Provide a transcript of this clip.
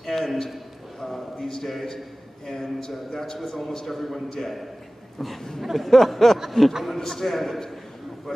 End these days, and that's with almost everyone dead. I don't understand it. But